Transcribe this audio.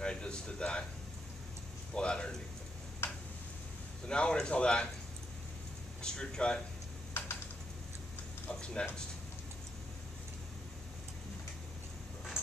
I just did that. Pull that underneath it. So now I'm going to tell that extrude cut up to next.